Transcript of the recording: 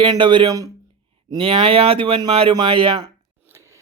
േണ്ടവരും ന്യായാധിപന്മാരുമായ.